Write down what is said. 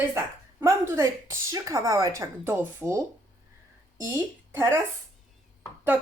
Więc tak, mam tutaj 3 kawałeczek tofu i teraz do